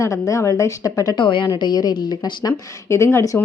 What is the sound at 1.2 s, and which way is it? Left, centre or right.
Speech, left.